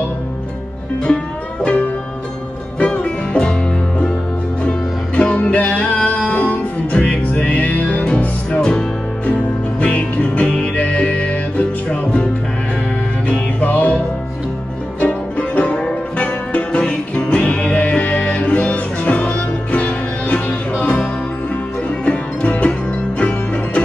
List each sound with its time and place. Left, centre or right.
1.0 s music: left
4.6 s music: left
8.0 s music: left
9.2 s music: left
13.3 s music: left